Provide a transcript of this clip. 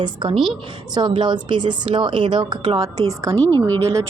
చేసుకొని, so blouse పీసెస్లో ఏదో ఒక క్లాత్ తీసుకొని నేను వీడియోలో.